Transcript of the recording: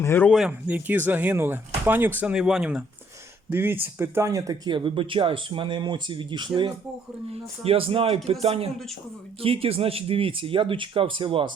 Героям, які загинули. Пані Оксана Іванівна, дивіться, питання таке, вибачаюсь, у мене емоції відійшли. Я на похороні, назад. Я знаю, тільки на питання. секундочку йду. Тільки, значить, дивіться, я дочекався вас.